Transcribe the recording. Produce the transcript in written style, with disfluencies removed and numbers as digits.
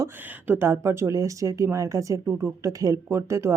তো তারপর চলে এসেছি আর কি মায়ের কাছে একটু টুকটাক হেল্প করতে। তো।